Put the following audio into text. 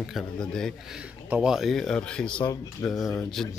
Canada Day. طواقي رخيصة جدا.